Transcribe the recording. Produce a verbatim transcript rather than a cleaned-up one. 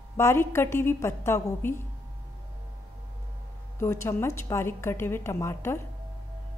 बारीक कटी हुई पत्ता गोभी, दो चम्मच बारीक कटे हुए टमाटर।